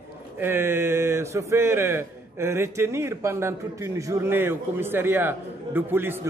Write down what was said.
Se faire retenir pendant toute une journée au commissariat de police de